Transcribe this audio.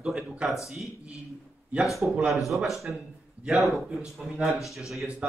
Do edukacji i jak spopularyzować ten dialog, o którym wspominaliście, że jest.